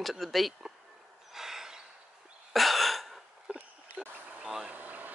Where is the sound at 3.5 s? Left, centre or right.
Right.